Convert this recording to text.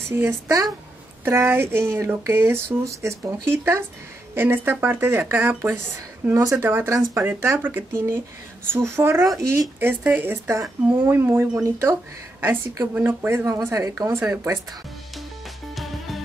Así está. Trae lo que es sus esponjitas. En esta parte de acá pues no se te va a transparentar porque tiene su forro y este está muy muy bonito. Así que bueno, pues vamos a ver cómo se ve puesto.